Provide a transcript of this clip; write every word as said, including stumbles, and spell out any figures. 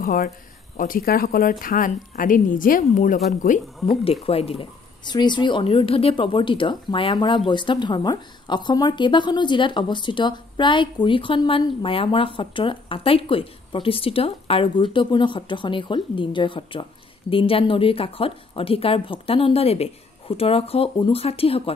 ঘৰ, অধিকাৰসকলৰ থান আদি নিজে মোৰ লগত গৈ মোক দেখুৱাই দিলে। শ্ৰী শ্ৰী অনিৰুদ্ধদেৱ প্ৰৱৰ্তিত মায়ামৰা বৈষ্ণৱ ধৰ্মৰ অসমৰ কেইবাখনো জিলাত অৱস্থিত প্ৰায় কুৰিখনমান মায়ামৰা সত্ৰৰ আটাইতকৈ প্ৰতিষ্ঠিত আৰু গুৰুত্বপূৰ্ণ সত্ৰখনেই হ'ল দিনজয় সত্ৰ। দিনজান নদীৰ কাষত অধিকাৰ ভক্তানন্দদেৱে সোতৰশ ঊনষাঠি শকত।